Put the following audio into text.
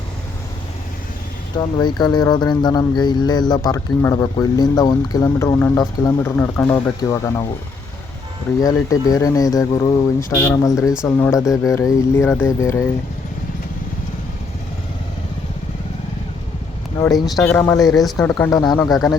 ಇಷ್ಟೊಂದು ವೆಹಿಕಲ್ ಇರೋದ್ರಿಂದ ನಮಗೆ ಇಲ್ಲೇ ಎಲ್ಲ ಪಾರ್ಕಿಂಗ್ ಮಾಡಬೇಕು. ಇಲ್ಲಿಂದ 1 kilometre, 1.5 kilometre ನಡ್ಕೊಂಡು ಹೋಗ್ಬೇಕು ಇವಾಗ ನಾವು. ರಿಯಾಲಿಟಿ ಬೇರೆಯೇ ಇದೆ ಗುರು. ಇನ್ಸ್ಟಾಗ್ರಾಮಲ್ಲಿ ರೀಲ್ಸಲ್ಲಿ ನೋಡೋದೇ ಬೇರೆ, ಇಲ್ಲಿರೋದೇ ಬೇರೆ. ನೋಡಿ, ಇನ್ಸ್ಟಾಗ್ರಾಮಲ್ಲಿ ರೀಲ್ಸ್ ನೋಡ್ಕೊಂಡು ನಾನು ಗಗನ.